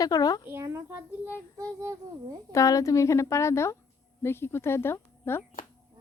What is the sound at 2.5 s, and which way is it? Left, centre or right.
Speech, left.